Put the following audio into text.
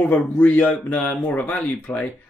More of a reopener, more of a value play.